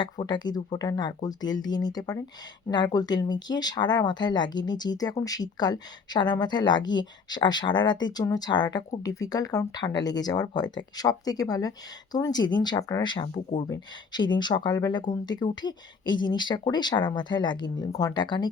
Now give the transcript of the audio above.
এক ফোঁটা কি দু ফোঁটা নারকোল তেল দিয়ে নিতে পারেন। নারকোল তেল মেখিয়ে সারা মাথায় লাগিয়ে নিয়ে, যেহেতু এখন শীতকাল, সারা মাথায় লাগিয়ে আর সারা রাতের জন্য ছাড়াটা খুব ডিফিকাল্ট, কারণ ঠান্ডা লেগে যাওয়ার ভয় থাকে। সব থেকে ভালো হয় ধরুন যেদিন আপনারা শ্যাম্পু করবেন সেই দিন সকালবেলা ঘুম থেকে উঠে এই জিনিসটা করে সারা মাথায় লাগিয়ে নিলেন, ঘন্টাখানেক।